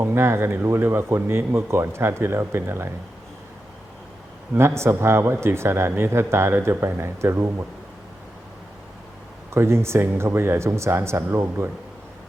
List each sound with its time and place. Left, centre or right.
0.0 s a man's voice: right
4.5 s a man's voice: right
9.5 s a man's voice: right